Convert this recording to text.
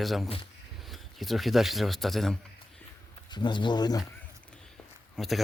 Замку. І трохи далі треба стати нам, щоб нас було видно. Ось така.